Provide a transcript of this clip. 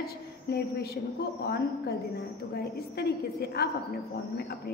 Navigation को on कर देना है। तो गाइस इस तरीके से आप अपने फ़ोन में अपने।